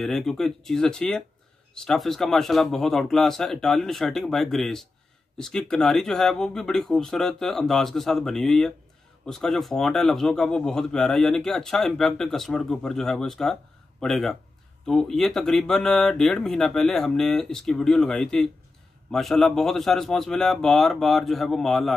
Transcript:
रहे हैं क्योंकि चीज़ अच्छी है। स्टफ़ इसका माशाल्लाह बहुत आउट क्लास है। Italian shirting bye grace, इसकी किनारी जो है वो भी बड़ी खूबसूरत अंदाज के साथ बनी हुई है। उसका जो फॉन्ट है लफ्ज़ों का वो बहुत प्यारा है, यानी कि अच्छा इम्पैक्ट कस्टमर के ऊपर जो है वो इसका पड़ेगा। तो ये तकरीबन 1.5 महीना पहले हमने इसकी वीडियो लगाई थी, माशाल्लाह बहुत अच्छा रिस्पांस मिला है। बार बार जो है वो माल।